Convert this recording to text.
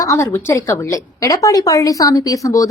அவர் உச்சரிக்கவில்லை. எடப்பாடி பழனிசாமி பேசும்போது